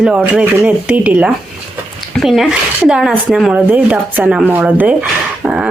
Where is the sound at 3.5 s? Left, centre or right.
Right.